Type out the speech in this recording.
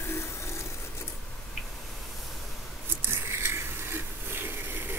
(no speech)